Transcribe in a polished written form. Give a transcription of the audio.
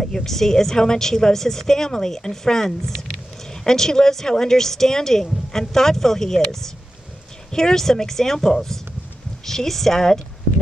Uxie is how much he loves his family and friends. And she loves how understanding and thoughtful he is. Here are some examples. She said,